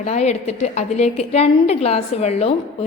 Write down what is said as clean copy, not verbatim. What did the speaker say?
കടായി എടുത്തിട്ട് അതിലേക്ക് 2 ഗ്ലാസ് വെള്ളവും